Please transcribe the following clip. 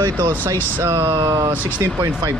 Ito size 16.5.